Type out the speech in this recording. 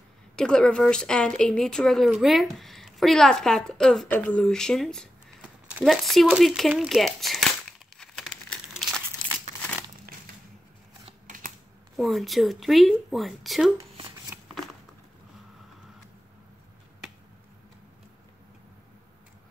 Diglett Reverse, and a Mewtwo regular rare for the last pack of Evolutions. Let's see what we can get. 1, 2, 3, 1, 2.